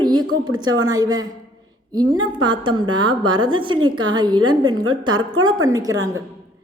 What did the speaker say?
Ego பிடிச்சவனா இவன். இன்னும் பார்த்தோம்னா வரதட்சணைக்காக இளம்பெண்கள் தற்கொலை பண்ணிக்கிறாங்க.